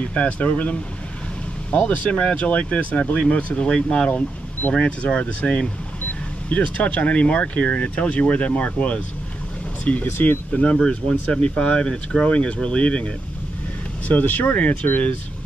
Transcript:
You've passed over them. All the Simrads are like this, and I believe most of the late model Lowrances are the same. You just touch on any mark here and it tells you where that mark was. So you can see it, the number is 175 and it's growing as we're leaving it. So the short answer is,